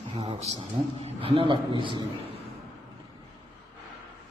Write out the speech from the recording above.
ها هو الصالون، هنا la cuisine.